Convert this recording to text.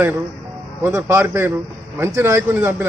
కొందరు పారిపోయారు. మంచి నాయకుడిని చంపిన.